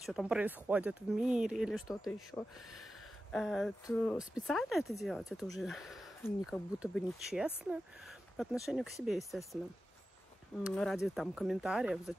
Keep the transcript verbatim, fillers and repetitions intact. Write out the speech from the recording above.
Что там происходит в мире или что-то еще, э, то специально это делать, это уже не как будто бы нечестно по отношению к себе, естественно. Ради там комментариев.